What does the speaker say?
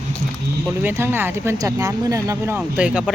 บริเวณทางหน้าที่เพิ่นจัดงานมื้อนั้นเนาะพี่น้องเตยก็บ่